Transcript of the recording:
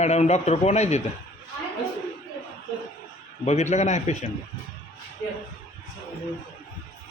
Madam, doctor कोण आहे तिथं? बघितलं का नाही पेशंटला?